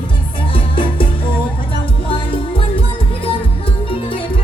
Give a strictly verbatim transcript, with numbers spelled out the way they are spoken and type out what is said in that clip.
อีสานโอ้พระจอมขวัญวันวันที่เดินทางได้